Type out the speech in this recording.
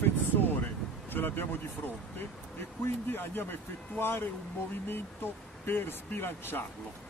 Difensore ce l'abbiamo di fronte e quindi andiamo a effettuare un movimento per sbilanciarlo.